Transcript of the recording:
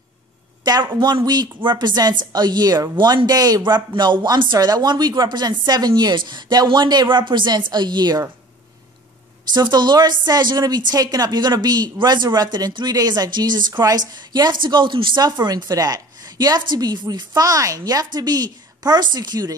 That 1 week represents a year. 1 day, that 1 week represents 7 years. That 1 day represents a year. So if the Lord says you're going to be taken up, you're going to be resurrected in 3 days like Jesus Christ, you have to go through suffering for that. You have to be refined. You have to be persecuted.